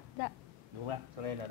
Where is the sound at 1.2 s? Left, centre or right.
Right.